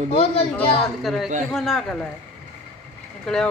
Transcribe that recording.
और लग गया। बात करे कि मना गला है। निकले।